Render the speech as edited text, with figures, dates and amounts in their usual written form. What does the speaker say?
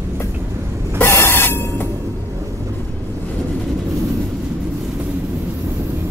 (no speech)